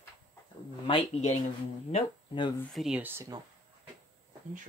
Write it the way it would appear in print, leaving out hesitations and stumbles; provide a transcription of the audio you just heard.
We might be getting a... Nope, no video signal. Interesting.